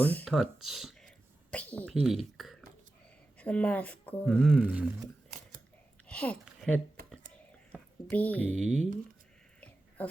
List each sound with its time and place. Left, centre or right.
0.0 s speech: centre
6.1 s speech: centre
7.1 s a sound: centre